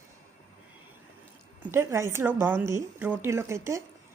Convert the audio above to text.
అంటే రైస్లో బాగుంది, రోటీలోకి అయితే.